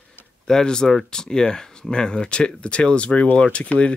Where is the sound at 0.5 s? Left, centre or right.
Centre.